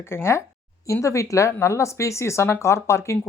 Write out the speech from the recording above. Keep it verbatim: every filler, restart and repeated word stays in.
இருக்குங்க. இந்த வீட்டில் நல்ல ஸ்பேசியஸான கார் பார்க்கிங்.